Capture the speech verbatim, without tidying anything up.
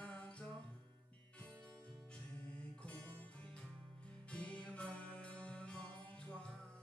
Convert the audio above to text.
J'ai compris, il me manque toi.